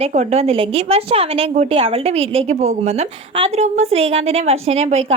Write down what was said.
കൊണ്ടുവന്നില്ലെങ്കിൽ വർഷ അവനെയും കൂട്ടി അവളുടെ വീട്ടിലേക്ക് പോകുമെന്നും അതിനുമുമ്പ് ശ്രീകാന്തിനെയും വർഷനെയും പോയി.